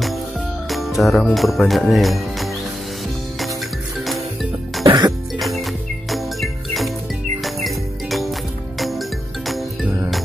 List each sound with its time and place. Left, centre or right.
0.7 s music: centre
1.3 s speech: centre
4.0 s music: centre
4.8 s cough: right
5.4 s music: centre